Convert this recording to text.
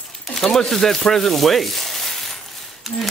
How much does that present weigh?